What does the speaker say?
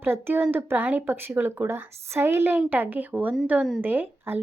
ಪ್ರತಿಯೊಂದು ಪ್ರಾಣಿ ಪಕ್ಷಿಗಳು ಕೂಡ ಸೈಲೆಂಟಾಗಿ ಒಂದೊಂದೇ ಅಲ್ಲಿ.